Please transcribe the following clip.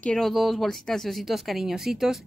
Quiero dos bolsitas de ositos cariñositos.